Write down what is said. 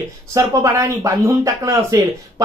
सर्पबाणाने बांधून टाकणं असेल.